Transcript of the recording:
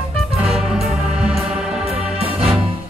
(no speech)